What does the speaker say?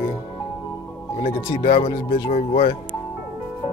I'm a nigga T-Dub in this bitch with me, boy.